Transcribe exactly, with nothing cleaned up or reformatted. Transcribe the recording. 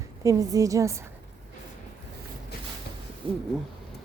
Temizleyeceğiz.